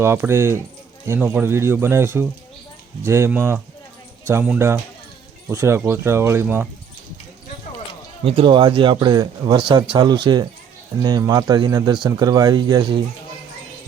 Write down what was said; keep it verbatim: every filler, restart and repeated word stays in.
તો આપણે એનો પણ વિડીયો બનાવીશું. જય માં ચામુંડા, ઉસળા કોટડાવાળી માં. મિત્રો, આજે આપણે વરસાદ ચાલુ છે અને માતાજીના દર્શન કરવા આવી ગયા છીએ.